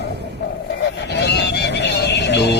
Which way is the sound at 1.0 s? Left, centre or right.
Left.